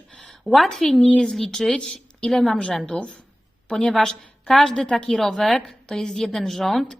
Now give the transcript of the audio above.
Łatwiej mi jest liczyć, ile mam rzędów, ponieważ każdy taki rowek to jest jeden rząd.